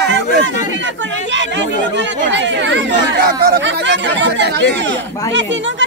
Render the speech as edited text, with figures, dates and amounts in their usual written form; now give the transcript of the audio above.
Que si nunca.